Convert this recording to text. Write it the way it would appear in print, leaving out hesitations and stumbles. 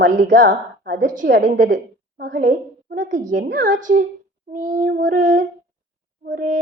மல்லிகா அதிர்ச்சி அடைந்தது. மகளே, உனக்கு என்ன ஆச்சு? நீ ஒரு ஒரு.